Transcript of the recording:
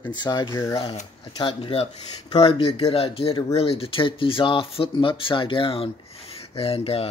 Inside here, I tightened it up. Probably be a good idea to really take these off, flip them upside down, and